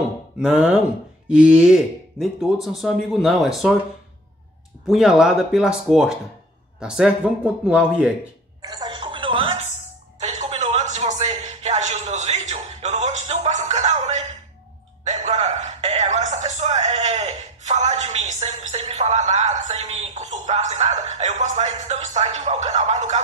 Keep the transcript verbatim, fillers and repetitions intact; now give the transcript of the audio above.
Não. E nem todos são seu amigo, não. É só punhalada pelas costas. Tá certo? Vamos continuar o react. Se a gente combinou antes, se a gente combinou antes de você reagir aos meus vídeos, eu não vou te derrubar seu canal, né? Né? Agora, é, agora essa pessoa é, falar de mim, sem, sem me falar nada, sem me consultar, sem nada, aí eu posso lá e te dar um strike e derrubar o canal. Mas no caso